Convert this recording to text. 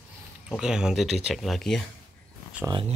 Oke, nanti dicek lagi ya, soalnya.